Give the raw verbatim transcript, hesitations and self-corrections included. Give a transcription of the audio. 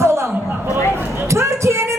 Olan Türkiye'nin.